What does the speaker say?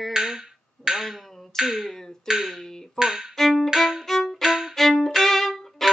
1, 2, 3, 4.